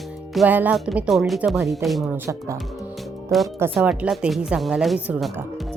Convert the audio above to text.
किंवा ह्याला तुम्ही तोंडलीचं भरीतही म्हणू शकता. तर कसं वाटलं तेही सांगायला विसरू नका.